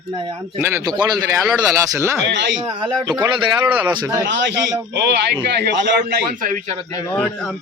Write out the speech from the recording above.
नाही आमच्या. नाही नाही, तो कोणाला तरी अलॉट झाला असेल ना? नाही. तो कोणाला तरी अलॉट झाला असेल. नाही. हो, ऐका, हे plot Allowed नाही. कोणचा विचारात?